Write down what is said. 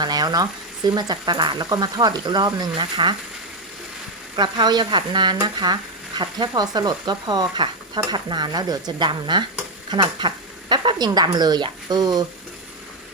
มาแล้วเนาะซื้อมาจากตลาดแล้วก็มาทอดอีกรอบนึงนะคะ กระเพราอย่าผัดนานนะคะ ผัดแค่พอสลดก็พอค่ะ ถ้าผัดนานแล้วเดี๋ยวจะดำนะ ขนาดผัดแป๊บๆยังดำเลยอะ่ะเออ